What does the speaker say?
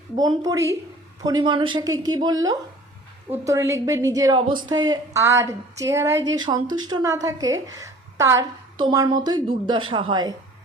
বনপরী ফণিমনসাকে কি বলল? উত্তরে লিখবে, নিজের অবস্থায় আর চেহারায় যে সন্তুষ্ট না থাকে তার তোমার মতোই দুর্দশা হয়।